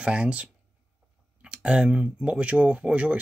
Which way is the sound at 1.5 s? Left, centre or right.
Right.